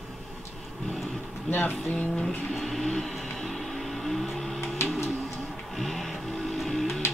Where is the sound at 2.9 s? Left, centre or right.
Centre.